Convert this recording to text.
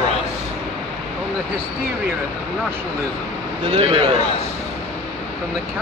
Us. From the hysteria of nationalism. Deliver us. From the